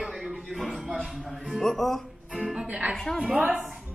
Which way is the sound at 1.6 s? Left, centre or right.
Centre.